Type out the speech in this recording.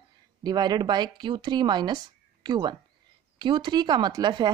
divided by Q3 minus Q1। Q3 का मतलब है।